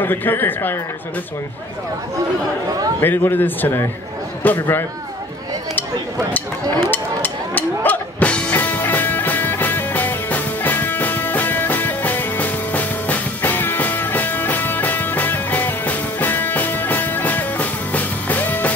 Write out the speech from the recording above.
Of the co-conspirators on this one made it what it is today. Love you, Brian.